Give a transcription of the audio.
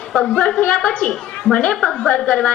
પગભર થયા પછી મને પગભર કરવા.